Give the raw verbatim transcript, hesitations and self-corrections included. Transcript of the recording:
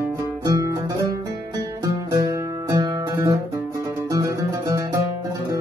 (no speech)